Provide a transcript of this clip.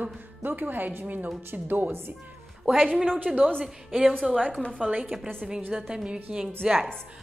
Do que o Redmi Note 12. O Redmi Note 12, ele é um celular, como eu falei, que é para ser vendido até R$ 1.500.